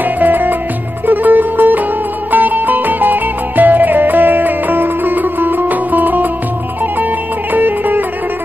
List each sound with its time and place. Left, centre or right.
0.0 s music: right
7.5 s music: right